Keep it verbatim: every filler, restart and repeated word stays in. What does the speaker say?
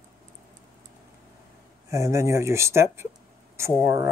And then you have your step for